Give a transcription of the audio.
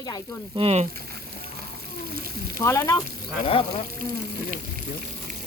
ใหญ่จน อืม พอแล้วเนาะ พอแล้วพอแล้ว